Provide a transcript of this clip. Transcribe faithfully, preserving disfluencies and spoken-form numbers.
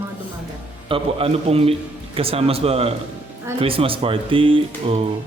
Mga dumagat. Opo, ano pong mi- kasama sa Christmas party o?